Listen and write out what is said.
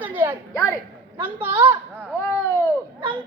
யாரு? யாரு? நண்பா. ஓ.